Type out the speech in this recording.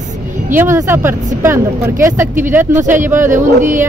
Y hemos estado participando porque esta actividad no se ha llevado de un día.